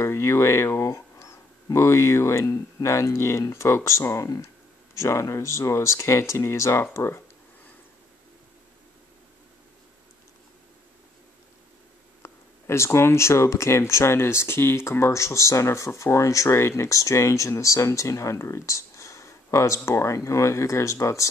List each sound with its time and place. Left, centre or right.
0.0 s speech: left
12.2 s speech: left